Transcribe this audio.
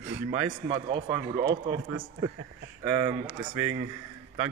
Wo die meisten mal drauf waren, wo du auch drauf bist. Deswegen.